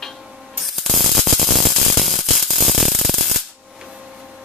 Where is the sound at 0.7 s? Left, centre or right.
Centre.